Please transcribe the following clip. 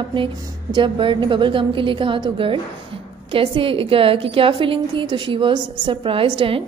आपने जब बर्ड ने बबल गम के लिए कहा तो गर्ल कैसे की क्या फीलिंग थी? तो she was surprised and